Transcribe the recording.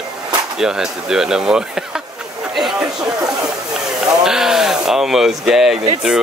You don't have to do it no more. Almost gagged and threw